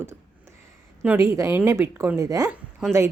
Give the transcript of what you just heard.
ನೋಡಿ, ಈಗ ಎಣ್ಣೆ ಬಿಟ್ಕೊಂಡಿದೆ. ಒಂದು 5.